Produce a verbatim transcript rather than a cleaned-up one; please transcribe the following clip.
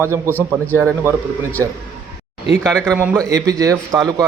సమాజం కోసం పనిచేయాలని వారు పిలుపునిచ్చారు. ఈ కార్యక్రమంలో ఏపీజేఎఫ్ తాలూకా.